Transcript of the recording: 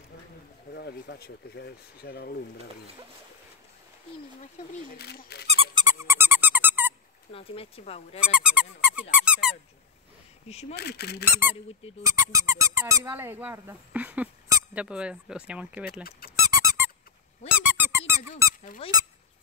Però la rifaccio perché c'era l'ombra prima. Vieni, ti faccio aprire l'ombra. No, ti metti paura, hai ragione, no, ti lascio, hai ragione. Dici, ma perché mi devi fare queste torture? Arriva lei, guarda. Dopo lo usiamo anche per lei. Vuoi un biscottino tu? Lo vuoi?